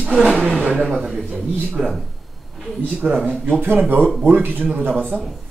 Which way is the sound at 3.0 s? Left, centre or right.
Right.